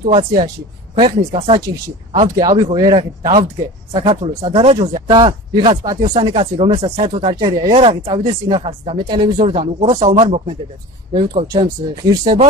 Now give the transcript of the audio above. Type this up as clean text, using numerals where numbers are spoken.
სიტუაციაში, ქვეყნის გასაჭირში ავდგე, ავიღო იარაღი, დავდგე საქართველოს სადარაჯოზე და ვიღაც პატიოსანი კაცი, რომელსაც საერთოდ არ ჭერია იარაღი, წავიდეს წინა ხაზზე და მე ტელევიზორიდან უყურო საომარ მოქმედებებს. მე ვიტყობ ჩემს ღირსებას.